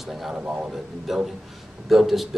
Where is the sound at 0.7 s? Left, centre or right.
Centre.